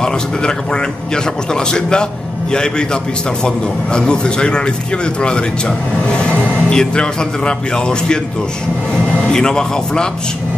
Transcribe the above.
Ahora se tendrá que poner, ya se ha puesto la senda y ahí veis la pista al fondo, las luces, hay una a la izquierda y otra a la derecha. Y entré bastante rápido, a 200, y no he bajado flaps.